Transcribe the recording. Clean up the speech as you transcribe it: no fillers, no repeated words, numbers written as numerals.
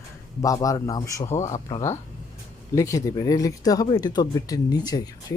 বাবার নাম সহ আপনারা লিখে দেবেন। এই লিখতে হবে এটি তদবিরটির নিচে, ঠিক।